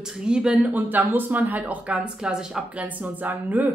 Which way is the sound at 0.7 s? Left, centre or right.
Right.